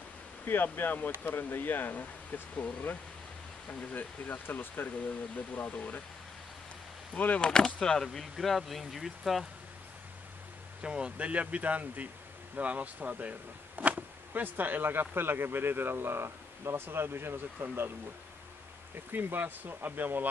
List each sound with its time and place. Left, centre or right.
0.5 s speech: left
7.2 s speech: left
7.4 s speech: centre
10.8 s speech: centre; by 17.9 s right
19.1 s speech: right